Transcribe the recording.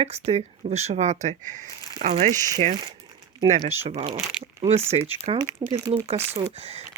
Тексти вишивати, але ще не вишивала. Лисичка від Лукасу.